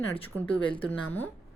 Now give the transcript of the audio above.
నడుచుకుంటూ వెళ్తున్నాము.